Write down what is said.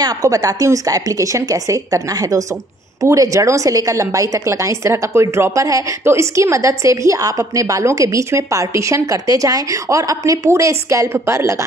आपको बताती हूँ इसका एप्लीकेशन कैसे करना है दोस्तों। पूरे जड़ों से लेकर लंबाई तक लगाएं। इस तरह का कोई ड्रॉपर है तो इसकी मदद से भी आप अपने बालों के बीच में पार्टीशन करते जाएं और अपने पूरे स्कैल्प पर लगाएं।